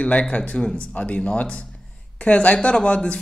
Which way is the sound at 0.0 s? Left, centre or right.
Left.